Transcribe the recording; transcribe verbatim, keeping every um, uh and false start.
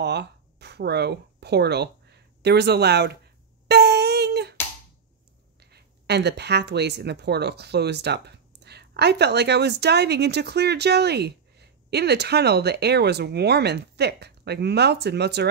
Pro portal. There was a loud bang, and the pathways in the portal closed up. I felt like I was diving into clear jelly. In the tunnel, the air was warm and thick, like melted mozzarella.